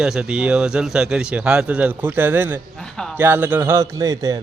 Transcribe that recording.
છે એ હવે જલસા કરશે. 7,000 ખૂટા છે ને ત્યાં લગન હક નહીં થાય.